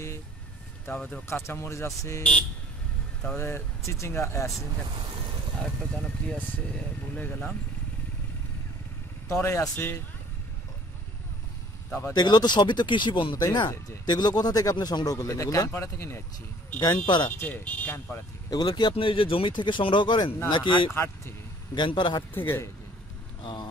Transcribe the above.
তারপরে কাঁচামরিচ আছে, তারপরে চিচিঙ্গা, আরেকটা যেন কি আছে ভুলে গেলাম, তরে আছে। তারপরে এগুলো তো সবই তো কৃষি পণ্য, তাই না? এগুলো কোথা থেকে আপনি সংগ্রহ করলেন? এগুলো গানপাড়া থেকে নিয়ে যাচ্ছি। গাইনপাড়া? গানপাড়া থেকে। এগুলো কি আপনি ওই যে জমি থেকে সংগ্রহ করেন নাকি হাট থেকে? গাইনপাড়া হাট থেকে?